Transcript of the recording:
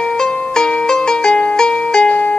(no speech)